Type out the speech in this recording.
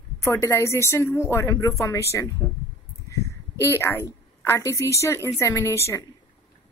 Fertilisation हो और embryo formation हो। AI, artificial insemination.